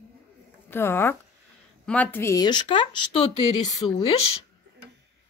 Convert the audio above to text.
Так, Матвеюшка, что ты рисуешь?